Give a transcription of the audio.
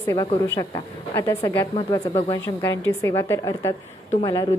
सेवा करू शकता. आता सगळ्यात महत्त्वाचं, भगवान शंकरांची सेवा तर अर्थात तुम्हाला.